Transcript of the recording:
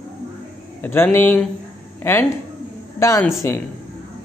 running and dancing.